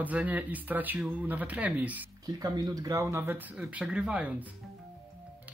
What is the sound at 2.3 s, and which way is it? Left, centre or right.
Speech, right.